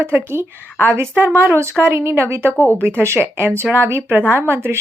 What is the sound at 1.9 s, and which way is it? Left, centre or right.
Speech, right.